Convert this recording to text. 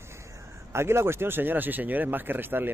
Aquí la cuestión, señoras y señores, más que restarle